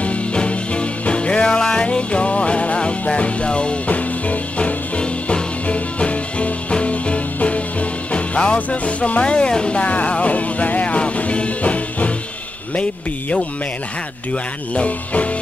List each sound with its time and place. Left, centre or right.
0.0 s music: left
14.3 s speech: left